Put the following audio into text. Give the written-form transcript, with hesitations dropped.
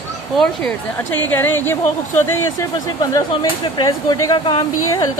4 shades हैं। अच्छा, ये कह रहे हैं ये बहुत खूबसूरत है, ये सिर्फ और सिर्फ 1500 में। इसमें प्रेस गोटे का काम भी है, हल्का।